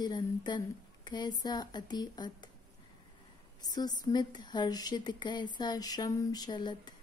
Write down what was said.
चिरंतन कैसा अति अत, सुस्मित हर्षित कैसा श्रम शलत।